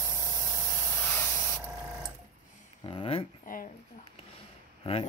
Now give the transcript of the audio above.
All right. There we go. All right.